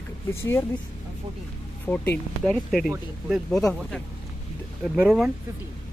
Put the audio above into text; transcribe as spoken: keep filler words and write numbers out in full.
Which year this? Uh, fourteen. Fourteen. That is thirteen. fourteen, The, both are fourteen. The maroon one? fifteen.